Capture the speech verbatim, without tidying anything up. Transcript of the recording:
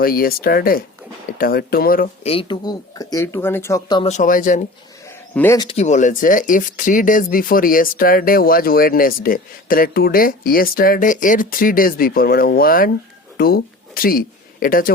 হয় ইয়েস্টারডে এটা হয় টুমোরো এইটুকু এইটুখানি ছক তো আমরা সবাই জানি নেক্সট কি বলেছে If three days before yesterday was Wednesday তাহলে টুডে ইয়েস্টারডে এর three days before মানে one two three এটা হচ্ছে।